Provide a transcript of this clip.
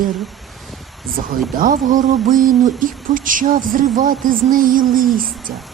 Згойдав горобину і почав зривати з неї листя.